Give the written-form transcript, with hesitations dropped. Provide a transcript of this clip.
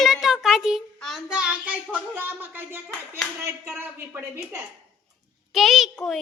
તો કાઢી. આંધા આ કઈ થોડું આમાં કઈ દેખાય, પેન રાઈટ કરાવવી પડે બેટા. કેવી કોઈ.